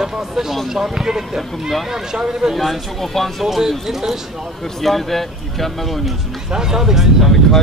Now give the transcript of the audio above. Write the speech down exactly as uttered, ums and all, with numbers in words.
Şu anda takımda. Yani çok ofansif oynuyorsunuz. Geride mükemmel oynuyorsunuz. Sen sağ beksin.